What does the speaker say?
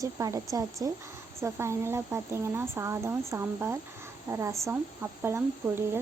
படைச்சாச்சு. So ஃபைனலாக பார்த்தீங்கன்னா சாதம், சாம்பார், ரசம், அப்பளம், பொரியல்.